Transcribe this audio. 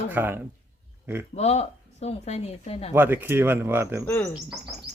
ข้าง บ่ส่งใส่นี่ใส่นั่น ว่าแต่ขี้มันว่าแต่ เออ